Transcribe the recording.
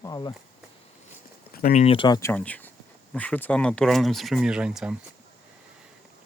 Ale przynajmniej nie trzeba ciąć. Mszyca naturalnym sprzymierzeńcem.